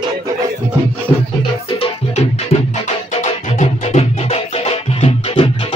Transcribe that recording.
(no speech)